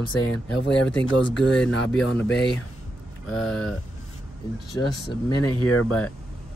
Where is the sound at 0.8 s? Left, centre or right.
Centre.